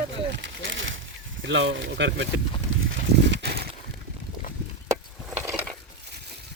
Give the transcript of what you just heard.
ఇట్లా ఒకరికి పెట్టి.